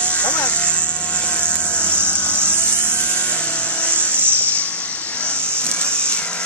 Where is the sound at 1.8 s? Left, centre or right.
Left.